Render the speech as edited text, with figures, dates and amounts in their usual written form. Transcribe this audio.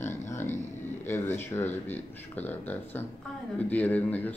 Yani hani elle şöyle bir şu kadar dersen, Aynen. diğer eline göster.